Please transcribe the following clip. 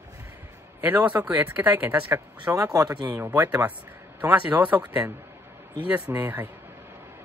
ろうそく絵付け体験、確か小学校の時に覚えてます。富樫ろうそく店。いいですね。はい。